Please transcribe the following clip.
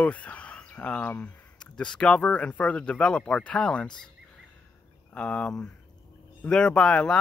Discover and further develop our talents, thereby